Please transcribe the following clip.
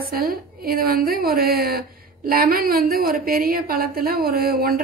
இது வந்து ஒரு லெமன் வந்து ஒரு பெரிய பழத்தில் ஒரு 1.5.